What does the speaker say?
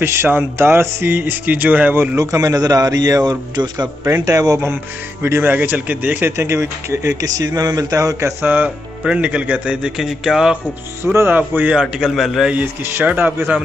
शानदार सी इसकी जो है वो लुक हमें नज़र आ रही है और जो उसका प्रिंट है वो अब हम वीडियो में आगे चल के देख लेते हैं कि किस चीज़ में हमें मिलता है और कैसा प्रिंट निकल के आता है। देखें जी क्या खूबसूरत आपको ये आर्टिकल मिल रहा है। ये इसकी शर्ट आपके सामने।